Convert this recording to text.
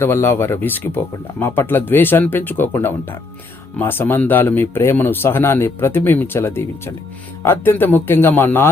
వల్ల వారు విసిగిపోకుండా, మా పట్ల ద్వేషాన్ని పెంచుకోకుండా ఉంటారు. మా సంబంధాలు మీ ప్రేమను, సహనాన్ని ప్రతిబింబించేలా దీవించండి. అత్యంత ముఖ్యంగా మా